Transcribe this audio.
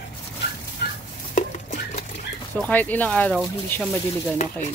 So, kahit ilang araw, hindi siya madiligan, okay.